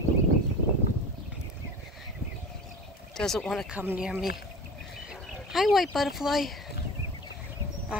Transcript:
Doesn't want to come near me. Hi, white butterfly. All